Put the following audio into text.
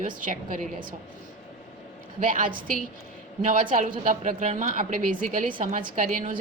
Check કરી લેશો. હવે આજથી નવા ચાલુ થતા પ્રકરણમાં આપણે બેઝિકલી સમાજ કાર્યનો જે